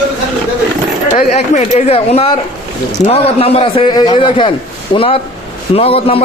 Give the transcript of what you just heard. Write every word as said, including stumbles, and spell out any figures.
এই এক মিনিট, এই যে ওনার নগদ নাম্বার আছে, এই- এই দেখেন ওনার নগদ নাম্বার।